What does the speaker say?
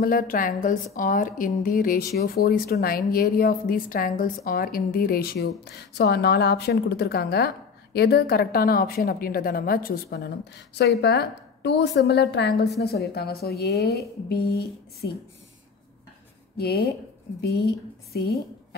Similar triangles are in the ratio 4:9. Area of these triangles are in the ratio. So நாலு option கொடுத்துருக்காங்க. எது கரெக்டான option அப்படின்றத நம்ம சூஸ் பண்ணணும். ஸோ இப்போ டூ சிமிலர் ட்ரையாங்கிள்ஸ்னு சொல்லியிருக்காங்க. So A B C, A B C.